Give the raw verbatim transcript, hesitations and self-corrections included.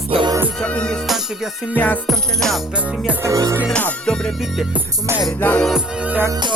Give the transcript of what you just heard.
Ludziom i mieszkańców, waszym miastom ten rap, waszym miastom wszystkim rap, dobre bity, numery dla tak.